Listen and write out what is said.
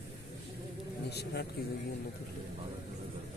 নিঃশ্বাস আটকে যাবে।